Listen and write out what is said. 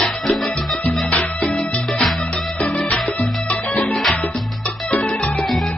(no speech)